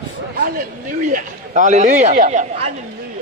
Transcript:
Hallelujah. Hallelujah.